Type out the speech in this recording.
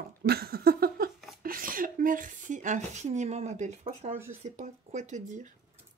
Merci infiniment, ma belle. Franchement, je sais pas quoi te dire.